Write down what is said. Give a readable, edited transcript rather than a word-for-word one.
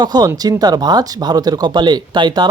তখন চিন্তার ভাঁজ ভারতের কপালে। তাই তারা।